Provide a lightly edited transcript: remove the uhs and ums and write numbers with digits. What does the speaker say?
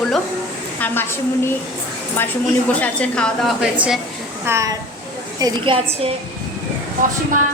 হলো। আর মাসিমুনি বসে আছে, খাওয়া দাওয়া হয়েছে। আর এদিকে আছে অসীমা।